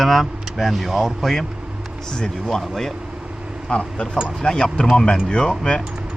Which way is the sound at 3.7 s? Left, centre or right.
Left.